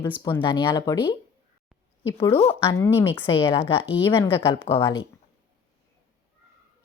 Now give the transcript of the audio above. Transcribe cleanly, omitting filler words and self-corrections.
Spoon ధనియాల పొడి. ఇప్పుడు అన్నీ మిక్స్ అయ్యేలాగా ఈవెన్గా కలుపుకోవాలి.